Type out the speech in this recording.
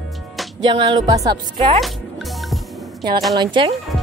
Jangan lupa subscribe, nyalakan lonceng.